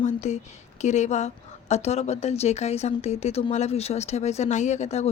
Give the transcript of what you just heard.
म्हणते की रेवा, अथर्वबद्दल जे काही सांगते ते तुम्हाला विश्वास ठेवायचा नाही आहे का त्या?